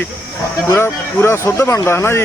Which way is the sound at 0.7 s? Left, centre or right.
Left.